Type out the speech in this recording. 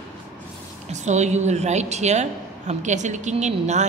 So you will write here, हम कैसे लिखेंगे?